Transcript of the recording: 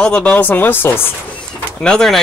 All the bells and whistles. Another nice